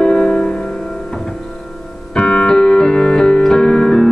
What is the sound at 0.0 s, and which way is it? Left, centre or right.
Music, centre.